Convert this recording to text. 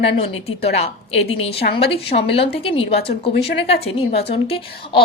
অন্যান্য নেতৃত্বরা। এদিন এই সাংবাদিক সম্মেলন থেকে নির্বাচন কমিশনের কাছে নির্বাচনকে